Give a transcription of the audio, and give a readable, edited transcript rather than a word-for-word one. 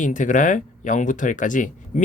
integral 0부터 1까지.